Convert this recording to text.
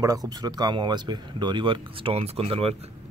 बड़ा खूबसूरत काम हुआ है इस पर, डोरी work, stones, kundan work.